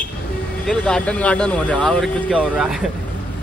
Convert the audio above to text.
दिल garden garden हो रहा है और कुछ क्या हो रहा है।